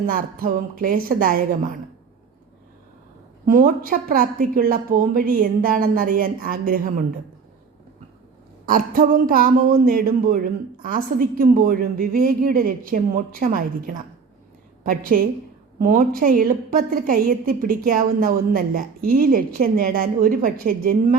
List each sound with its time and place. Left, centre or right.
0.0 s a woman's voice: right
3.4 s a woman's voice: right
8.6 s a woman's voice: right
15.1 s a woman's voice: right